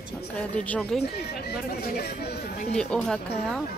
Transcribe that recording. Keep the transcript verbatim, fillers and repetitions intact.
هكايا des joggings les hauts هكايا.